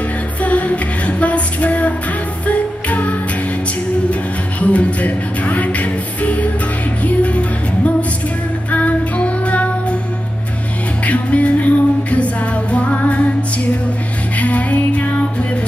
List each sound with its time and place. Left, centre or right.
0.4 s music: left
11.1 s music: left
14.4 s music: left